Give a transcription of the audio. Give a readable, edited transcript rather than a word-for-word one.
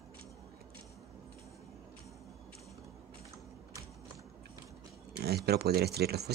Espero poder extraer los